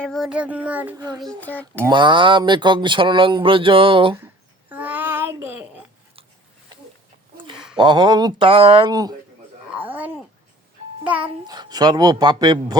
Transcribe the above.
মামেকং শরণং ব্রজ। অহং তাং সর্বপাপেভ্য।